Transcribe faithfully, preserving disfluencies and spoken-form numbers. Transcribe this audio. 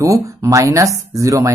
To minus zero.